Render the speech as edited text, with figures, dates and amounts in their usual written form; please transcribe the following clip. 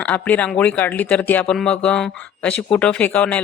आपली रांगोळी काढली तर ती आपण मग अशी कुठं फेकावं नाही.